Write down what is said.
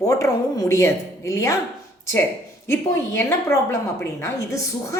போற்றவும் முடியாது இல்லையா? சரி, இப்போ என்ன ப்ராப்ளம் அப்படின்னா, இது சுக.